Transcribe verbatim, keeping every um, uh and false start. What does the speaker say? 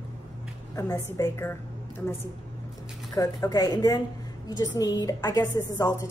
A messy baker, a messy cook. Okay, and then you just need, I guess this is all to